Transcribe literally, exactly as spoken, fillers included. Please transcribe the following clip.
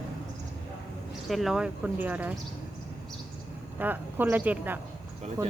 เจ็ดร้อยคนเดียวได้ แต่คนละเจ็ดอะ คนละ